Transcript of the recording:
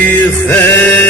खैर।